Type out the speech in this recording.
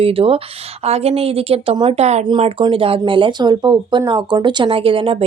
ಇದು. ಹಾಗೆಯೇ ಇದಕ್ಕೆ ಟೊಮೊಟೊ ಆ್ಯಡ್ ಮಾಡ್ಕೊಂಡಿದ್ದಾದಮೇಲೆ ಸ್ವಲ್ಪ ಉಪ್ಪನ್ನು ಹಾಕ್ಕೊಂಡು ಚೆನ್ನಾಗಿ ಇದನ್ನು.